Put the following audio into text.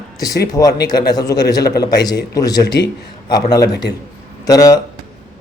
तिसरी फवारणी करण्याचा जो काही रिझल्ट आपल्याला पाहिजे तो रिझल्टही आपणाला भेटेल. तर.